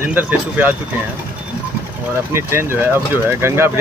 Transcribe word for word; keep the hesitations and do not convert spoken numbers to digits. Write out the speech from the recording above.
राजेंद्र सेतु पे आ चुके हैं और अपनी ट्रेन जो है अब जो है गंगा।